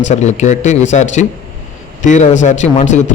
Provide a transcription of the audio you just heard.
கேட்டு விசாரித்து, தீர விசாரித்து மனசுக்கு.